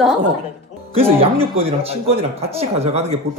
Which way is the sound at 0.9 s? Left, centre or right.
Centre.